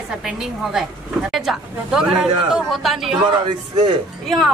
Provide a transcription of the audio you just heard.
Pending हो गए। दो घर तो होता नहीं। तुम्हारा रिस्क है। यहाँ।